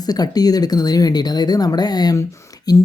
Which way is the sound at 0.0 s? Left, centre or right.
Left.